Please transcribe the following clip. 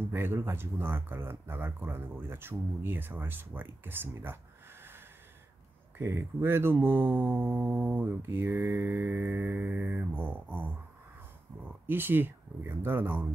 bag을 가지고 나갈 거라는 거 우리가 충분히 예상할 수가 있겠습니다. 오케이. 그 외에도 뭐 여기에 뭐 it이 여기 연달아 나오는.